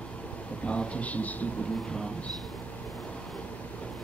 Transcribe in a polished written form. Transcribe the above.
The politicians stupidly promise.